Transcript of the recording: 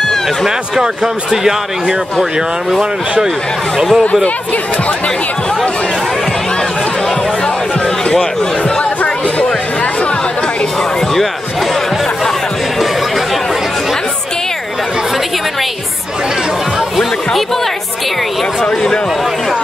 As NASCAR comes to yachting here at Port Huron, we wanted to show you a little bit of... What they're here for. What? What the party's for. That's what the party's for. You ask. I'm scared for the human race. When the people are scary. That's how you know.